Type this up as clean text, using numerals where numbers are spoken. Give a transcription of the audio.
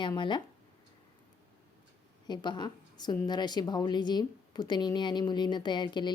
आम्हाला. हे पहा, सुंदर अशी बाहुली जी पुतणीने आणि मुलीनं तयार केलेली.